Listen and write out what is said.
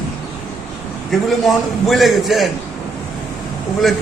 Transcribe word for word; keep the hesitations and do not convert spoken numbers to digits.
যেগুলো মহানবী বলে গেছেন ওগুলো।